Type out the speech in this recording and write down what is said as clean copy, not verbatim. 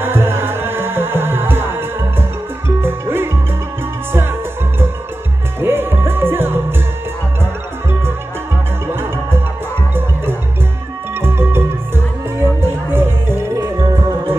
เฮ้ย ชะ เฮ้ฮัชชะ ว้าว เสียงลิเก